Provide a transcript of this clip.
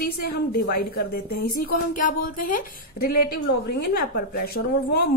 से हम डिवाइड कर देते हैं। इसी को हम क्या बोलते हैं, relative lowering in vapour pressure. और वो